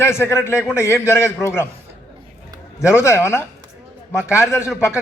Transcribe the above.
Secretary లేకుండా ఏం జరగదు. ప్రోగ్రామ్ జరుగుతాయి ఏమన్నా? మా కార్యదర్శులు పక్క.